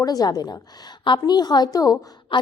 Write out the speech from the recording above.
যাবে না। আপনি হয়তো।